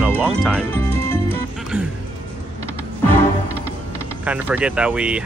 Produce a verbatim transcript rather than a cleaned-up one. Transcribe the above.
A long time. Kind of forget that we